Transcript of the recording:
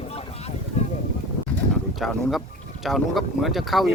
ดูเจ้านู้นครับ เจ้านู้นครับเหมือนจะเข้าอีก